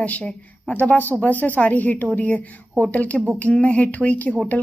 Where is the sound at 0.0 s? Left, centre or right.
Left.